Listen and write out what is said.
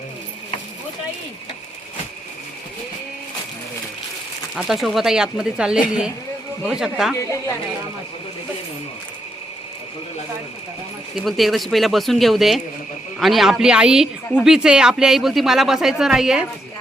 आता शोभाताई आतमध्ये चाललेली आहे, बघू शकता. ती बोलते एकदाशी पहिला बसून घेऊ दे. आणि आपली आई उभीच आहे. आपली आई बोलती मला बसायचं नाहीये.